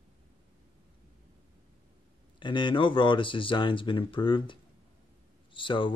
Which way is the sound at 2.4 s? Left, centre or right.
Left.